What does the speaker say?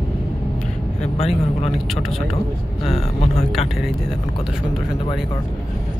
বাড়িঘরগুলো অনেক ছোট ছোট, মনে হয় কাঠের। এই যে দেখুন কত সুন্দর সুন্দর বাড়িঘর।